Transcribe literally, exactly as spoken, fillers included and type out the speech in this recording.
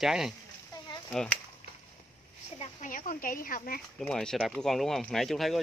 Trái này. Đây hả? Ờ. Xe đạp hồi nhỏ con chạy đi học nè. Đúng rồi, xe đạp của con đúng không? Nãy chú thấy có.